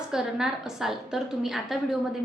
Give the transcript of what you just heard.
करणार असाल तर तुम्ही आता व्हिडिओमध्ये.